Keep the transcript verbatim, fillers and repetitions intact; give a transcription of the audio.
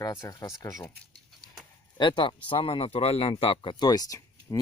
Вкратце расскажу. Это самая натуральная тапка, то есть.